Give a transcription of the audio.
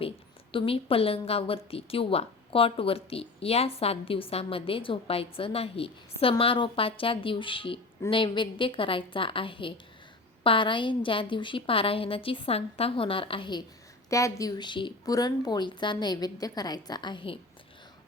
तुम्ही पलंगावरती किंवा कॉटवरती या 7 दिवसामध्ये झोपायचं नाही. समारोपाच्या दिवशी नैवेद्य करायचा आहे. पारायण ज्या दिवशी पारायणाची सांगता होणार आहे त्या दिवशी पुरणपोळीचा नैवेद्य करायचा आहे.